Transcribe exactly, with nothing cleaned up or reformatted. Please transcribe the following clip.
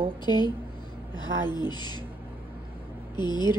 Ok, raiz. E ir.